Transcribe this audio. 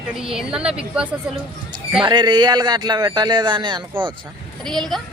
ఏందన్నా big boss అసలు. మరి రియల్ గా అట్లా పెట్టలేదని అనుకోవచ్చా? రియల్ గా.